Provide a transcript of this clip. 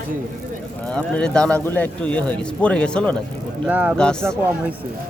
আপনার এই দানাগুলো একটু ইয়ে হয়ে গেছে, পড়ে গেছিল নাকি ভুট্টা? না, গাছ কম হয়েছে।